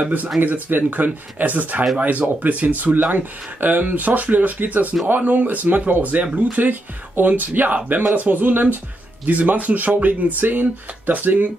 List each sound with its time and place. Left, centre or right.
0.0 s speech: right